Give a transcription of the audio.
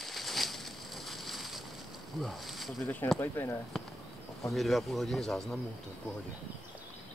To zbytečně neplejtvej, ne? Mám je 2,5 hodiny záznamu, to je v pohodě.